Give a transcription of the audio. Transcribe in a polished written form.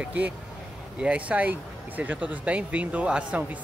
Aqui. E é isso aí. E sejam todos bem-vindos a São Vicente.